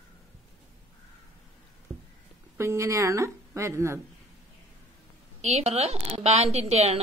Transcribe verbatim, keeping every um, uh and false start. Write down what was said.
അപ്പം ഇങ്ങനെയാണ് വരുന്നത്. ഈ ബാൻഡിന്റെയാണ്.